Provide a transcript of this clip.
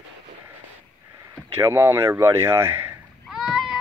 Tell Mom and everybody hi.